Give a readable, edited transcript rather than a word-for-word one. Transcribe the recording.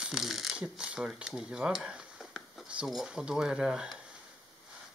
Filkit för knivar. Så, och då är det.